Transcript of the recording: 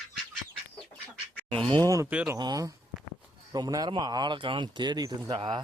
3 பேரும் ரொம்ப நேரமாக ஆளை காணோம் தேடிட்டு இருந்தா.